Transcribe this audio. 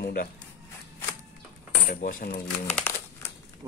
Udah sampai bosan nungguinnya.